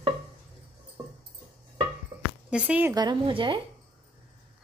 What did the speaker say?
जैसे ये गर्म हो जाए।